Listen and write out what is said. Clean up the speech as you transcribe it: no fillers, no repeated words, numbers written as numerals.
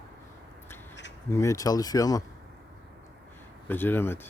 İnmeye çalışıyor ama beceremedi.